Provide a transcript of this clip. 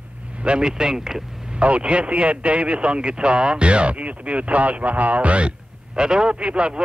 Let me think. Oh, Jesse Ed Davis on guitar. Yeah. He used to be with Taj Mahal. Right. They're all people I've worked